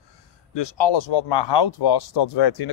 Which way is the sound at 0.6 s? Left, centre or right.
Left.